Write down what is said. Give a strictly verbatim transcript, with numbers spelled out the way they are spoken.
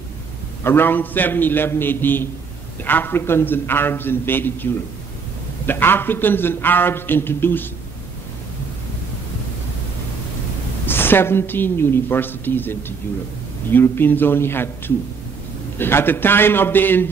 Around seven eleven A D, the Africans and Arabs invaded Europe. The Africans and Arabs introduced seventeen universities into Europe. The Europeans only had two. At the time of the